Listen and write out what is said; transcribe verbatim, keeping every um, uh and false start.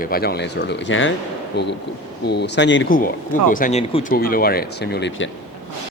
ဘာကြောင့်လဲဆိုတော့လို့အရမ်းဟိုဟိုစံချိန်တစ်ခုပေါ့ကိုကိုစံချိန်တစ်ခုချိုးပြီးလုပ်ရတဲ့သီချင်းမျိုးလေးဖြစ်။